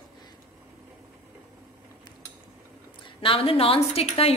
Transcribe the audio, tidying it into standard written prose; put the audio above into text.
நான் வந்து நான்ஸ்டிக் தான்.